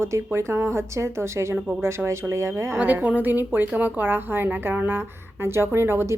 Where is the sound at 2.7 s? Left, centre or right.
Right.